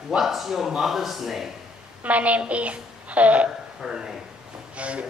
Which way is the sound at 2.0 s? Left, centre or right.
Right.